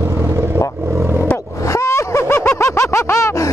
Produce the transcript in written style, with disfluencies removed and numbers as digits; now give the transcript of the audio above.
Ó. Pô.